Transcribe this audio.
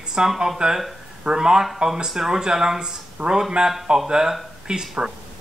Some of the remark of Mr. Öcalan's roadmap of the peace process.